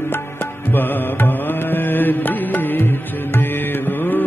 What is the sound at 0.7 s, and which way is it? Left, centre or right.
Music, left.